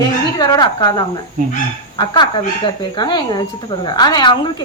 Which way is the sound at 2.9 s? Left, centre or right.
Centre.